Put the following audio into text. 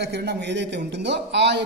కిరణం ఏదైతే ఉంటుందో ఆ.